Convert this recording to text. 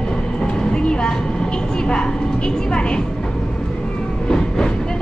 次は市場、市場です。